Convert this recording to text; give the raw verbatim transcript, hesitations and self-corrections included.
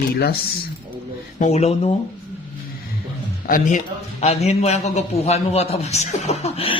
Nilas. Maulaw, no? Anhin, anhin mo yung kagapuhan mo ba tapos?